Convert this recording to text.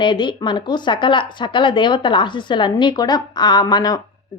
అనేది మనకు సకల సకల దేవతల ఆశీస్సులన్నీ కూడా మన.